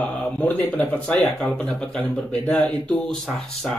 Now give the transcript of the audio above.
Murni pendapat saya, kalau pendapat kalian berbeda itu sah-sah.